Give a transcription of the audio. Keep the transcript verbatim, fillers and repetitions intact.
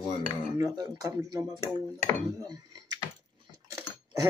Window, huh? I'm not gonna come to my phone window.